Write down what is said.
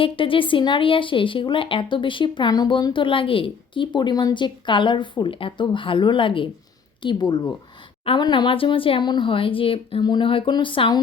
একটা যে সিনারি আসে সেগুলো এত বেশি প্রাণবন্ত লাগে, কি পরিমাণ যে কালারফুল, এত ভালো লাগে কি বলবো। আমার না মাঝে মাঝে এমন হয় যে মনে হয় কোনো সাউন্ড।